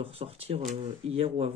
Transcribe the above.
Ressortir hier ou avant.